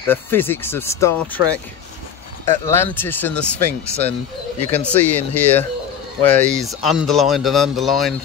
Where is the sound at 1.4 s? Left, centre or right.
Centre.